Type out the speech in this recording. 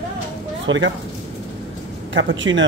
สวัสดีครับ Cappuccino.